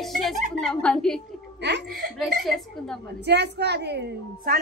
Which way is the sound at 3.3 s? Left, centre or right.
Right.